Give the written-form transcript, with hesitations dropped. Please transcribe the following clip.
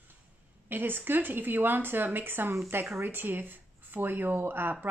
It is good if you want to make some decorative for your